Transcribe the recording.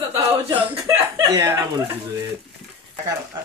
The whole joke. Yeah, I'm gonna do that. I got.